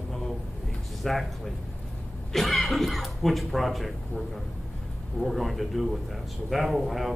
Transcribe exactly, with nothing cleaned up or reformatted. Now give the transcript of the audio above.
Know exactly which project we're going, we're going to do with that. So that'll have.